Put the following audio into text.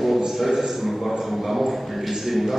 Строительства многоквартирных домов при переселении.